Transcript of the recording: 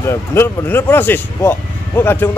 Bener bener persis. Kok kadung.